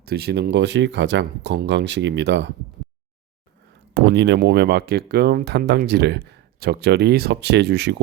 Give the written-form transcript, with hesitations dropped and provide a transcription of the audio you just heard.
드시는 것이 가장 건강식입니다. 본인의 몸에 맞게끔 탄당지를 적절히 섭취해 주시고.